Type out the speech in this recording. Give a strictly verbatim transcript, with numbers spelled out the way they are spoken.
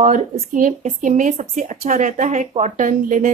और इसकी इसके में सबसे अच्छा रहता है कॉटन, लिनन।